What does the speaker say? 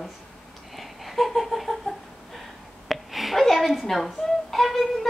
Where's Evan's nose? Evan's